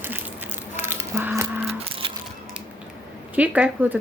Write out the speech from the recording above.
Вау! Який кайф, коли ти.